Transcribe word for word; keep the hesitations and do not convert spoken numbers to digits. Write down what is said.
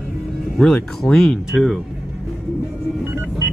Really clean too.